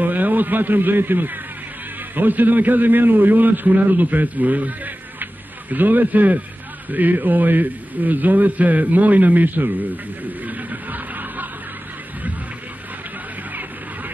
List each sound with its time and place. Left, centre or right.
0.0 s a man's voice: right
10.4 s a sound: right
13.5 s music: right